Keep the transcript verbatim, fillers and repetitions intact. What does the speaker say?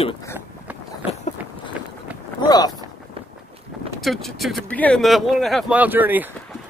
We're off to, to, to begin the one and a half mile journey.